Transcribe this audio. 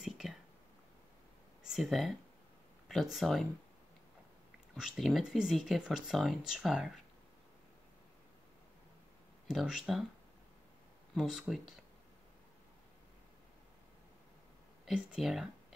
Fizike. Si dhe plotësojmë ushtrimet fizike forcojnë çfarë? Ndoshta muskujt e të tjera.